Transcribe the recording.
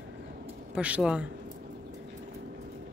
Пошла.